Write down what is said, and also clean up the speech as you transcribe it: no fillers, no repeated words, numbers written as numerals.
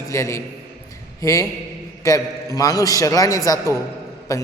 सांगितलेले हे काय, माणूस शरीराने जातो पण.